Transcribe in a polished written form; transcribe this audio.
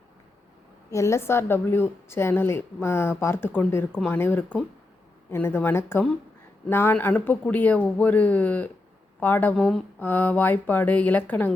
LSRW சேனலை பார்த்து கொண்டிருக்கும் அனைவருக்கும் எனது வணக்கம். நான் அனுப்பக்கூடிய ஒவ்வொரு பாடமும் வாய்ப்பாடு, இலக்கணங்கள்.